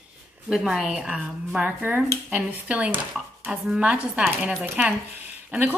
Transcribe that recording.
With my marker and filling as much of that in as I can. And the cool